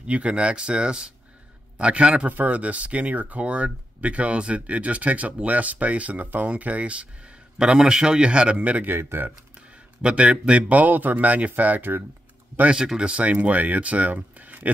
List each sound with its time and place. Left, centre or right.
0.0 s a man's voice: right
2.2 s speech: right
7.5 s a man's voice: centre
8.9 s speech: right
10.0 s a man's voice: right
10.8 s speech: right
12.7 s speech: right